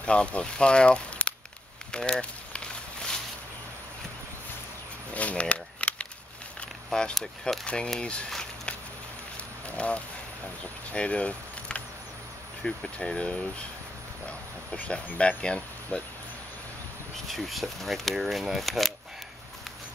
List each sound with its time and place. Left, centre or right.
0.0 s speech: left
1.9 s a sound: centre
5.1 s a sound: left
6.9 s speech: centre
9.8 s speech: left
10.9 s vehicle: left
12.6 s speech: centre
15.1 s speech: left
17.3 s speech: centre